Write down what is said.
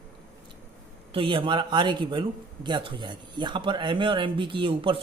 तो ये हमारा RA की वैल्यू ज्ञात हो जाएगी। यहाँ पर MA और MB की ये ऊपर।